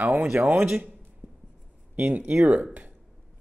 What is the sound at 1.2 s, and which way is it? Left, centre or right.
Writing, centre.